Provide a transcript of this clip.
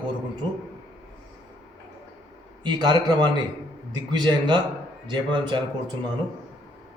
కోరుకుంటూ ఈ కార్యక్రమాన్ని దిగ్విజయంగా జయప్రదం చేయాలని కోరుతున్నాను.